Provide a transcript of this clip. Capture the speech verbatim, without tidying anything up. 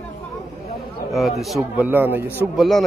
ادي سوق بلانة، سوق بلانة.